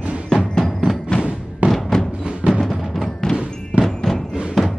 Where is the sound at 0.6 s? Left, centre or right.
Centre.